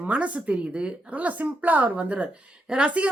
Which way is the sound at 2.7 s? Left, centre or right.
Centre.